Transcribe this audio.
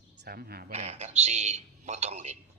35 บ่ได้ 5 กับ 4 บ่ต้องเล่น